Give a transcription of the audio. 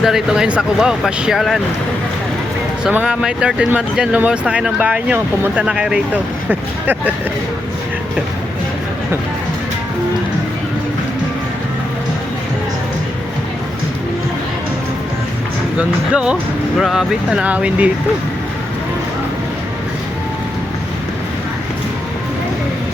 Rito ngayon sa Cubao, pasyalan. Sa mga may 13 month dyan, lumabas na kayo ng bahay nyo. Pumunta na kayo rito. Ganda oh. Grabe, tanawin dito.